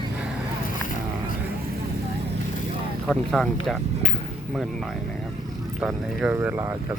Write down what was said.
ค่อนข้างจะ มืดหน่อยนะครับ ตอนนี้ก็เวลาจะ